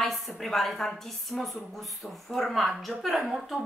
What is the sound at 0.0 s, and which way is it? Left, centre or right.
A woman's voice, centre.